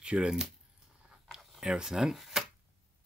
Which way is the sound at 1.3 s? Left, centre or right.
Centre.